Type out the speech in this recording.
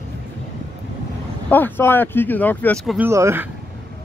Og så har jeg kigget nok, ved at gå videre.